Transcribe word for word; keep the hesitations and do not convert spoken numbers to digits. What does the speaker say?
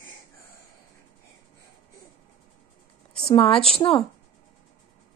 Смачно?